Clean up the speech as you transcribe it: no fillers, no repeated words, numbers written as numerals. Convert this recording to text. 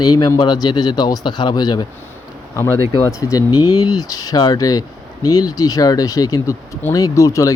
এই মেম্বাররা যেতে যেতে অবস্থা খারাপ হয়ে যাবে। আমরা দেখতে পাচ্ছি যে নীল টি শার্টে সে কিন্তু অনেক দূর চলে।